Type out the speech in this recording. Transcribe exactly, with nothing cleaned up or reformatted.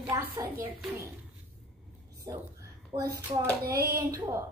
That's why they're green. So what's they into?